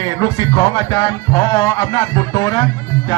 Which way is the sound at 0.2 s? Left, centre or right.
Left.